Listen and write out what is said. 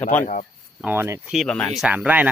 เฉพาะ ครับ อ๋อเนี่ยที่ประมาณ3 ไร่นะ